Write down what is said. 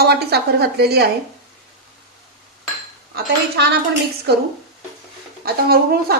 वाटी साखर घातलेली आहे. आता हे छान आपण मिक्स करू. आता हळूहळू.